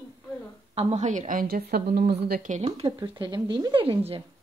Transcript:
Bunu. Ama hayır, önce sabunumuzu dökelim, köpürtelim, değil mi Derincim?